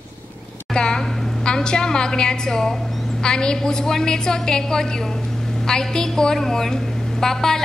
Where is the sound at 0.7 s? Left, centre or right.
Centre.